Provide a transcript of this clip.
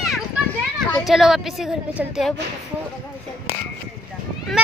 तो चलो वापस से घर पे चलते हैं अब।